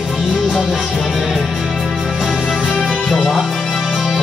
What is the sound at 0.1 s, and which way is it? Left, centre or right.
Music, centre.